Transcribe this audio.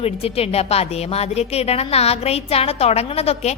പിടിച്ചിട്ടുണ്ട്. അപ്പൊ അതേമാതിരിയൊക്കെ ഇടണം എന്ന് ആഗ്രഹിച്ചാണ് തുടങ്ങണതൊക്കെ.